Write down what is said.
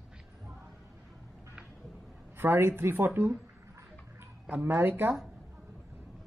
Ferrari 342 America.